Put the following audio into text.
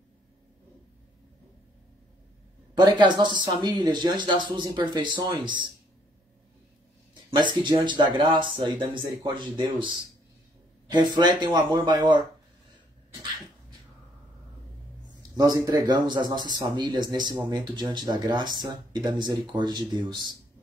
Para que as nossas famílias, diante das suas imperfeições, mas que diante da graça e da misericórdia de Deus, refletem um amor maior. Nós entregamos as nossas famílias nesse momento diante da graça e da misericórdia de Deus.